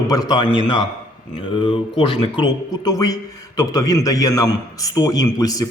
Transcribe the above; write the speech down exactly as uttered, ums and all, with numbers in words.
Обертанні на е, кожний крок кутовий, тобто він дає нам сто імпульсів.